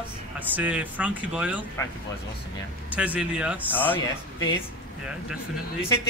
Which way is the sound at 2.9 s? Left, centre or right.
Centre.